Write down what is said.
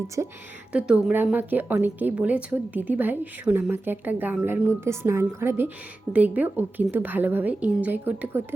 তো তোমরা আমাকে অনেকেই বলেছো, দিদিভাই সোনামাকে একটা গামলার মধ্যে স্নান করাবে, দেখবে ও কিন্তু ভালোভাবে এনজয় করতে করতে।